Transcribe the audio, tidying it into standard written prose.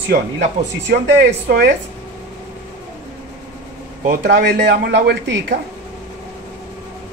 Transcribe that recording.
Y la posición de esto es, otra vez le damos la vueltica.